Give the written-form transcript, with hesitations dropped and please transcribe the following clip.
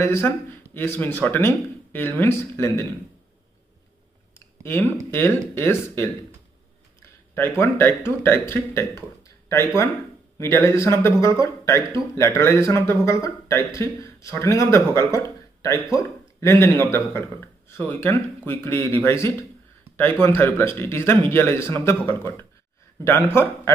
S means shortening, L means lengthening. M, L, S, L. Type 1, type 2, type 3, type 4. Type 1, medialization of the vocal cord. Type 2, lateralization of the vocal cord. Type 3, shortening of the vocal cord. Type 4, lengthening of the vocal cord. So we can quickly revise it. Type 1 thyroplasty, it is the medialization of the vocal cord, done for